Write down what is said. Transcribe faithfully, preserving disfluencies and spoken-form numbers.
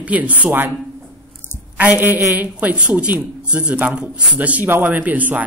变酸，I A A 会促进质子帮浦，使得细胞外面变酸。